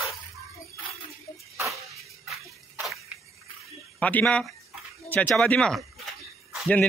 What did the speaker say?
ഫാത്തിമ, ചേച്ചാ ഫാത്തിമ, എന്തിനാ?